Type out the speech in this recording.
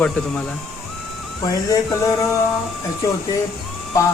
वाटतं तुम्हाला? पहिले कलर ह्याचे होते.